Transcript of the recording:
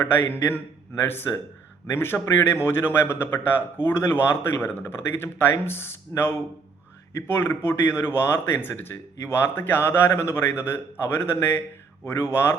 Indian nurse നിമിഷപ്രിയയുടെ മോചനവുമായി ബന്ധപ്പെട്ട കൂടുതൽ വാർത്തകൾ വരുന്നുണ്ട്. പ്രത്യേകിച്ചും ടൈംസ് now ഇപ്പോൾ റിപ്പോർട്ട് ചെയ്യുന്ന ഒരു വാർത്ത അനുസരിച്ച്, ഈ വാർത്തയ്ക്ക് ആധാരം എന്ന് പറയുന്നത് അവർ തന്നെ ഒരു വാർത്ത.